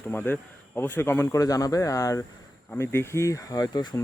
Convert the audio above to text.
তোমাদের অবশ্যই কমেন্ট করে জানাবে। আর আমি দেখি হয়তো।